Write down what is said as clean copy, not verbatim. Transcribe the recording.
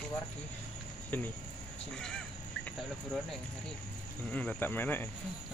Keluar di sini. Sini. Tak mlebu rene, ngeri. Heeh, dadak menek.